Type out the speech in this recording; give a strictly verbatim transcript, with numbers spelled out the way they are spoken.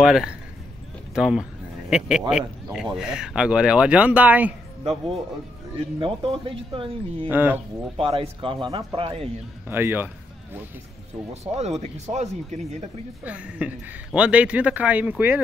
Bora. Toma. É, bora, dá um rolê. Agora é hora de andar, hein? Ainda vou. Não estão acreditando em mim, hein? Ah. Ainda vou parar esse carro lá na praia ainda. Aí, ó. Vou, eu vou sozinho, eu vou ter que ir sozinho, porque ninguém tá acreditando em mim. Eu andei trinta quilômetros com ele.